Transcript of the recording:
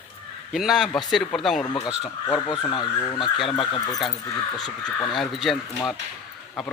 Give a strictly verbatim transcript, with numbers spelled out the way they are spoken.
என்ன பஸ் ஏறி போகிறது அவங்களுக்கு ரொம்ப கஷ்டம். போகிறப்போ சொன்னான், ஐயோ நான் கேளம்பாக்கம் போயிட்டு அங்கே போய் பஸ்ஸு பிடிச்சி போனேன். யார்? விஜயந்த் குமார். அப்புறம்.